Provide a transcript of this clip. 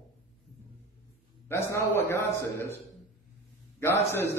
That's not what God says. God says